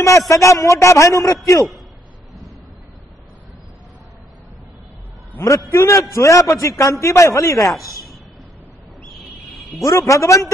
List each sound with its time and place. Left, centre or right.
0.3 s a man's voice: left
5.4 s a man's voice: left
9.3 s a sound: centre
9.8 s a man's voice: left